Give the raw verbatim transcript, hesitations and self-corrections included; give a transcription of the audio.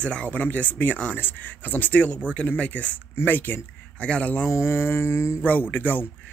At all, but I'm just being honest because I'm still a work in the makers, making. I got a long road to go.